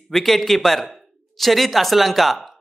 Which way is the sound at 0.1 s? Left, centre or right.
Centre.